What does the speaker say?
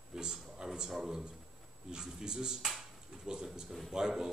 With Ivan Sarbuland PhD thesis. It was like this kind of Bible.